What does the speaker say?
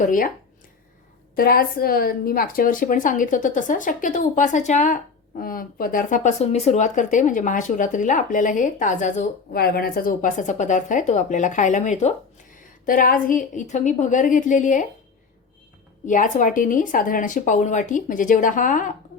करूया. तर आज मी मागच्या वर्षी पण सांगितलं होतं तसं शक्यतो उपासाच्या पदार्थापासून मी सुरुवात करते. म्हणजे महाशिवरात्रीला आपल्याला हे ताजा जो वाळवणाचा जो उपासाचा पदार्थ आहे तो आपल्याला खायला मिळतो. तर आज ही इथं मी भगर घेतलेली आहे. याच वाटीनी साधारण अशी पाऊण वाटी, म्हणजे जेवढा हा